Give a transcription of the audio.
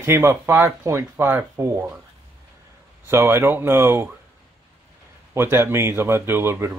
Came up 5.54. So I don't know what that means. I'm going to do a little bit of